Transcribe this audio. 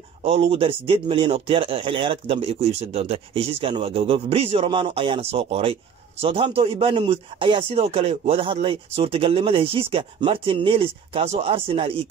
Oo lagu daray 8 milyan oo xil ciyaareedka dambe ay ku iibsan doonta. Heshiiskan waa gabagabo, Fabrizio Romano ayaana soo qoray. Southampton iyo Bournemouth ayaa sidoo kale wada hadlay suurtagalnimada heshiiska Martin Nilis, kaasoo Arsenal iyo.